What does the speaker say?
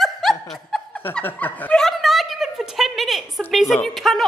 We had an argument for 10 minutes of me saying you cannot